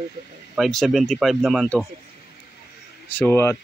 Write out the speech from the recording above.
575 naman to. So,